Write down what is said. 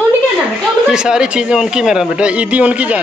ये सारी चीज़ें उनकी मेरा बेटा, ईदी उनकी जान।